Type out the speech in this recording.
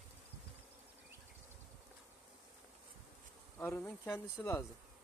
Arının kendisi lazım.